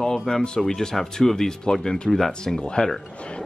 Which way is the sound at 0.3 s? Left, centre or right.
Left.